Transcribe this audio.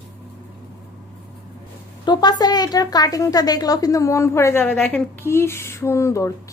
টোপাসের এটার কাটিংটা দেখলেও কিন্তু মন ভরে যাবে। দেখেন কি সুন্দর।